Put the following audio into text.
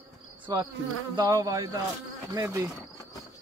Shvatio, da Medi.